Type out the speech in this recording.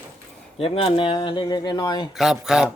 เก็บงานแหน่เล็กๆน้อยๆ ครับครับ